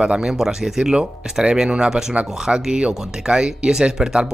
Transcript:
También, por así decirlo. Estaría bien una persona con Haki o con Tekai y ese despertar.